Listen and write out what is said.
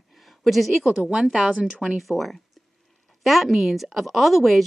which is equal to 1,024. That means of all the ways